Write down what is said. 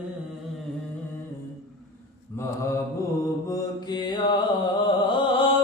महबूब किया।